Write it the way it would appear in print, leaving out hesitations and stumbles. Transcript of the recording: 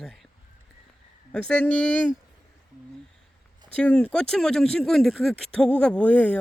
목사님, 지금 고추 모종 심고 있는데 그 도구가 뭐예요?